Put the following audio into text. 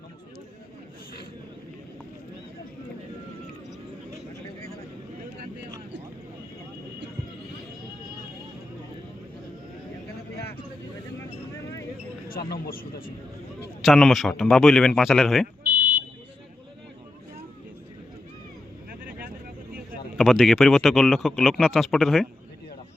4 নম্বর shot আছে। 4 নম্বর shot বাবু 11 পাঁচালের হয়ে। অপরদিকে পরিবর্তন গোলরক্ষক লোকনাথ ট্রান্সপোর্টের হয়ে।